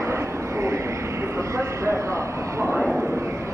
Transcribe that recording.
If the present aircraft can fly.